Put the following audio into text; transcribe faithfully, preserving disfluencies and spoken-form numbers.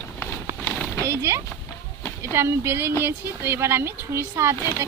এই যে এটা আমি বেলে নিয়েছি। তো এবার আমি ছুরির সাহায্যে এটা।